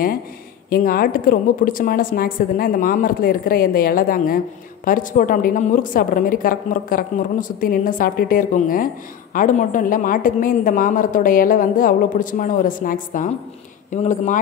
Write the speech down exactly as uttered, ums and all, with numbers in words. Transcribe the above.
எங்கள் ஆட்டுக்கு ரொம்ப பிடிச்சமான ஸ்நாக்ஸ் எதுன்னா இந்த மாமரத்தில் இருக்கிற இந்த இலை தாங்க. பறித்து போட்டோம் அப்படின்னா முறுக்கு சாப்பிட்ற மாதிரி கறக்கு முறுக்கு கறக்கு முறுக்குன்னு சுற்றி நின்று சாப்பிட்டுட்டே இருக்குங்க. ஆடு மட்டும் இல்லை, மாட்டுக்குமே இந்த மாமரத்தோட இலை வந்து அவ்வளோ பிடிச்சமான ஒரு ஸ்நாக்ஸ் தான். இவங்களுக்கு மா.